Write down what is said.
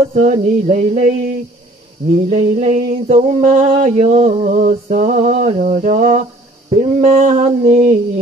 So ni lei lei, ni lei lei zo ma yo so ro ro, pir ma ni.